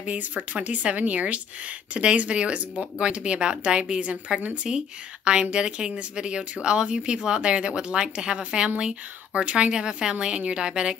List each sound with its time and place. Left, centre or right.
0.0 s speech: right